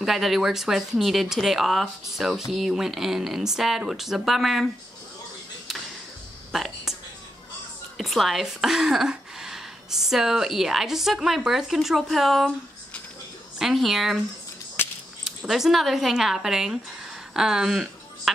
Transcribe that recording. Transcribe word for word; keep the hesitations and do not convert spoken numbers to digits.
Guy that he works with needed today off, so he went in instead, which is a bummer. But it's life. So yeah, I just took my birth control pill in here. But there's another thing happening. Um,